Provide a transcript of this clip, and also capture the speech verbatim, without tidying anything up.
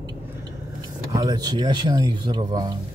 Ale czy ja się na nich wzorowałem?